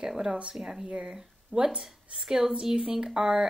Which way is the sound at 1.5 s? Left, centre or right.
Left.